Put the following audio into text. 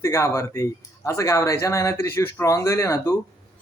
घाबरते. असं घाबरायचं नाही ना त्रिशू, स्ट्रॉंग गेले ना तू.